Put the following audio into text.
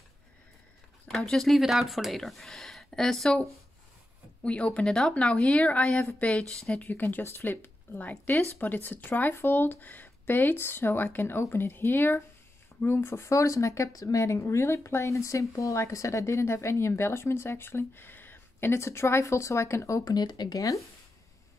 I'll just leave it out for later. So we open it up. Now here I have a page that you can just flip like this, but it's a trifold page, so I can open it here. Room for photos, and I kept the matting really plain and simple. Like I said, I didn't have any embellishments actually. And it's a trifold, so I can open it again.